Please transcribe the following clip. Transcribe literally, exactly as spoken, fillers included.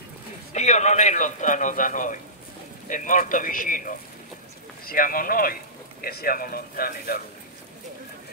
Dio non è lontano da noi, è molto vicino. Siamo noi che siamo lontani da Lui.